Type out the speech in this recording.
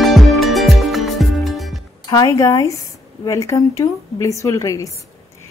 Hi guys, welcome to Blissful Reels.